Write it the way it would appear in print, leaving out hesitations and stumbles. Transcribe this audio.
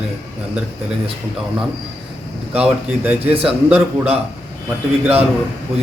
మీ అందరికీ తెలియజేసుకుంటా ఉన్నాను. కాబట్టి దయచేసి అందరూ కూడా మట్టి విగ్రహాలు.